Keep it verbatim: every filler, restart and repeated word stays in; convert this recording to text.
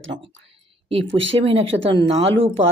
ఈ పుష్యమి నక్షత్రం నాలుగు.